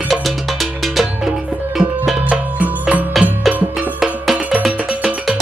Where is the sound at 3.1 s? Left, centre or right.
Centre.